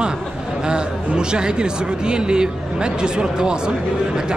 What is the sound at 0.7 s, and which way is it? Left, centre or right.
A man's voice, right.